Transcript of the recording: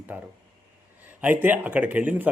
ఉంటారు. అయితే అక్కడికి వెళ్ళిన.